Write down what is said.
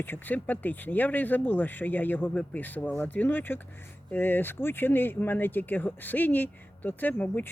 Симпатичний. Я вже й забула, що я його виписувала. Дзвіночок скучений, в мене тільки синій, то це, мабуть,